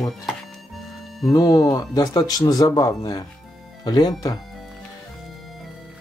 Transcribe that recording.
Вот. Но достаточно забавная лента.